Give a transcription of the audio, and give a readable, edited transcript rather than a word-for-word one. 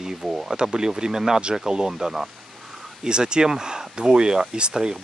Его. Это были времена Джека Лондона. И затем двое из троих.